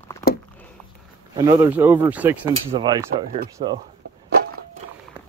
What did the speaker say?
I know there's over 6 inches of ice out here, so.